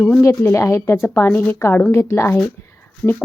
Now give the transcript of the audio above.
धुवून घेतलेले आहेत, त्याचं पाणी हे काढून घेतलं आहे आणि.